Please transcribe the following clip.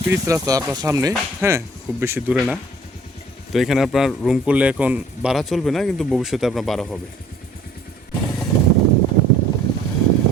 Pitch রাস্তা আপনার সামনে, হ্যাঁ, খুব বেশি দূরে না। তো এখানে আপনার রুম করলে এখন ভাড়া চলবে না, কিন্তু ভবিষ্যতে আপনার ভাড়া হবে।